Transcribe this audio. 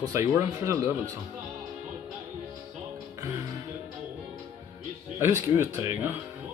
Hvordan jeg gjorde de forskjellige øvelsene. Jeg husker uttøyinga.